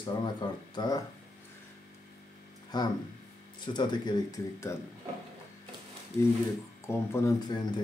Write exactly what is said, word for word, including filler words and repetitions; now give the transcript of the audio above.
Anakartta hem statik elektrikten ilgili komponent ve.